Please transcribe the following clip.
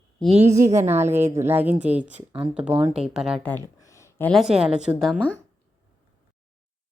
ఈజీగా 4-5 లాగించేయచ్చు, అంత బాగుంటాయి పరాటాలు. ఎలా చేయాలో చూద్దామా?